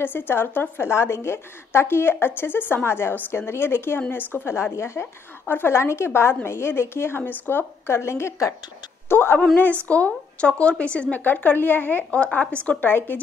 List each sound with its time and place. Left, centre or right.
0.0 s a woman's voice: left
9.8 s speech: left
12.6 s a woman's voice: left